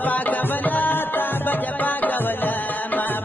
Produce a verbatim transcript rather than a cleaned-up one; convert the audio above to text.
پاکوله، تا به جفا کوله. ما.